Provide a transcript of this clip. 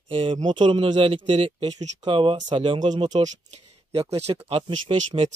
Motorumun özellikleri 5.5 kW salyangoz motor. Yaklaşık 65 metre.